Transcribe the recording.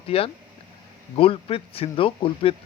Gurpreet Sindhu. Gurpreet.